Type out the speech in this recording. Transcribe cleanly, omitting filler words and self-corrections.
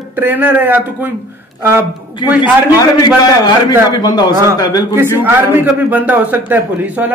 Trainer है या तो कोई आर्मी का भी बंदा हो सकता है, बिल्कुल किसी आर्मी का भी बंदा हो सकता है, पुलिस वाला।